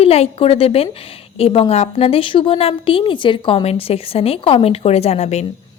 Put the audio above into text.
Like করে দেবেন এবং আপনাদের শুভ নামটি নিচের কমেন্ট সেকশানে কমেন্ট করে জানাবেন।